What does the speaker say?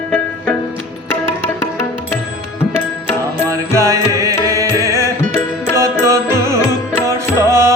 আমার গায়ে যত দুঃখ।